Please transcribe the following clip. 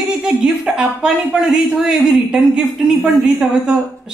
રીતે ગિફ્ટ આપવાની પણ રીત હોય એવી રિટર્ન ગિફ્ટની પણ રીત હવે તો.